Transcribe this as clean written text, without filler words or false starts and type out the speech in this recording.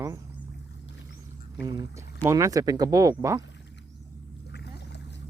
อง มองนั้นจะเป็นกระโบกบ่